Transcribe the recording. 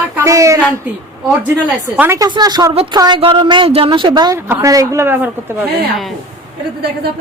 তেল। Guarantee, original SS. অনেক আছে না শরবত খাওয়ায় গরমে জনসেবায়, আপনারা এগুলো ব্যবহার করতে পারবেন। হ্যাঁ আপু, এটাতে দেখা যায়।